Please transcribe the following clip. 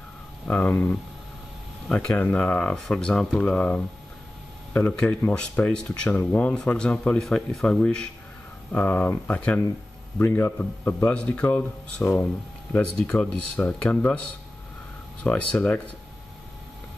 I can, for example, allocate more space to channel 1, for example, if I wish. I can bring up a bus decode. So let's decode this CAN bus. So I select